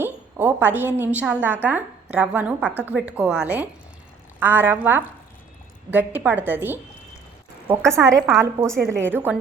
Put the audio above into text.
ఓ 15 నిమిషాల దాకా రవ్వను పక్కకు పెట్టుకోవాలి. ఆ రవ్వ గట్టి పడుతుంది. ఒక్కసారే పాలు పోసేది లేదు.